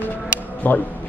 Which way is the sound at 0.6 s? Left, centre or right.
Left.